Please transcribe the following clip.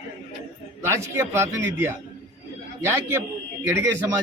ರಾಜಕೀಯ ಪ್ರಾತಿನಿಧ್ಯ ಯಾಕೆ ಎಡಗೈ ಸಮಾಜ?